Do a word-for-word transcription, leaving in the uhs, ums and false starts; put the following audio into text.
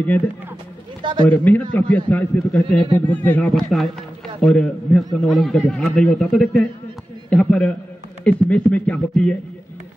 गेंद और मेहनत काफी अच्छा है, इसलिए तो कहते हैं बूंद बूंद से घड़ा भरता है और मेहनत करने वालों की कभी हार नहीं होता। तो देखते हैं यहाँ पर इस मैच में क्या होती है।